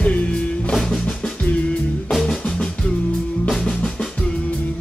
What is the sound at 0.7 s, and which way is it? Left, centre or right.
Drum, centre.